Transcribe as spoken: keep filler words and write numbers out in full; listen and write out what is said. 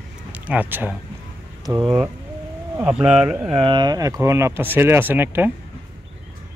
আচ্ছা, তো আপনার আহ, এখন আপনার ছেলে আছেন একটা?